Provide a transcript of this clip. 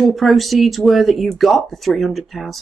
Proceeds were that you got, the 300,000.